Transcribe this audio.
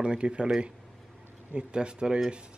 Kifelé itt ezt a részt.